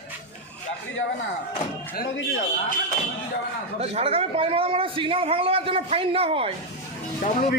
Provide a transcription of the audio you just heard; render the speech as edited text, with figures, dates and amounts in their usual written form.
চাকরি যাবে না, কোনো কিছু যাবে না। তা ঝাড়গ্রামে পাঁচমাথা মোড়ে সিগন্যাল ভাঙলো আর যেন ফাইন না হয়।